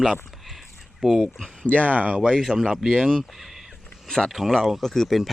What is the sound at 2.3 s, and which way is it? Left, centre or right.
Speech, centre.